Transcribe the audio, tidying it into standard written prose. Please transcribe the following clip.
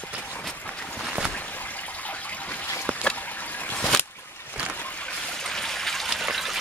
(no speech)